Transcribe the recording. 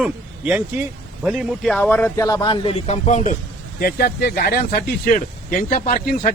यांची भली मोठी आवारात त्याला बांधलेली कंपाऊंड, त्याच्यात ते गाड्यांसाठी शेड, त्यांच्या पार्किंगसाठी.